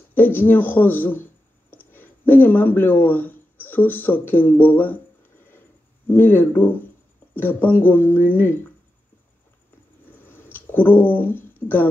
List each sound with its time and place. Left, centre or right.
0.1 s speech: left
6.0 s speech: left
10.0 s a sound: left